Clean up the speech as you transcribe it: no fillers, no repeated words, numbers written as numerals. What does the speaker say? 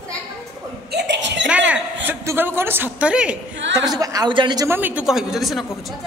ନା ନା, ତୁ କହିବୁ କ'ଣ ସତରେ? ତାପରେ ସେ ଆଉ ଜାଣିଛୁ ମମି, ତୁ କହିବୁ ଯଦି ସେ ନ କହୁଛି।